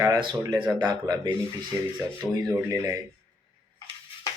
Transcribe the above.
शाळा सोडल्याचा दाखला बेनिफिशियरीचा तोही जोडलेला आहे.